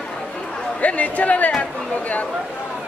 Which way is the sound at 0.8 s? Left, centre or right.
Left.